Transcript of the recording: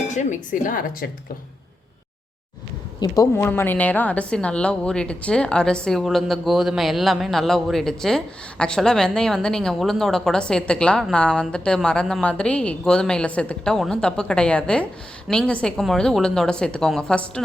மிக்சியில் அரைச்சி எடுத்துக்கலாம். இப்போது 3 மணி நேரம் அரிசி நல்லா ஊறிடுச்சு. அரிசி, உளுந்து, கோதுமை எல்லாமே நல்லா ஊறிடுச்சு. ஆக்சுவலாக வெந்தயம் வந்து நீங்கள் உளுந்தோட கூட சேர்த்துக்கலாம். நான் வந்துட்டு மறந்த மாதிரி கோதுமையில் சேர்த்துக்கிட்டா ஒன்றும் தப்பு கிடையாது. நீங்கள் சேர்க்கும் பொழுது உளுந்தோட சேர்த்துக்கோங்க. ஃபஸ்ட்டு.